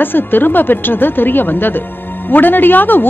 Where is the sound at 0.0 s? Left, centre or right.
Left.